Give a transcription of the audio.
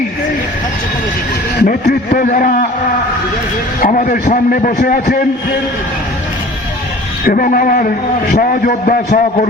নেতৃত্ব যারা আমাদের সামনে বসে আছেন এবং আমার সহযোদ্ধা সহকর্মী।